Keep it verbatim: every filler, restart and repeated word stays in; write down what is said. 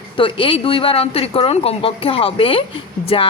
তো এই দুইবার অন্তরীকরণ কমপক্ষে হবে যা।